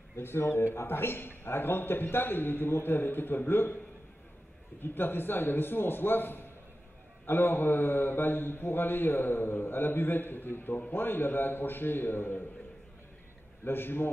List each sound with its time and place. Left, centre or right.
0.2 s a man's voice: left
4.8 s a man's voice: left
13.7 s a man's voice: left